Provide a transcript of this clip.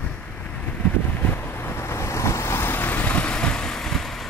(no speech)